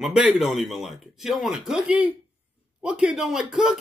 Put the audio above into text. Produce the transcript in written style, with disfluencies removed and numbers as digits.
My baby don't even like it. She don't want a cookie? What kid don't like cookies?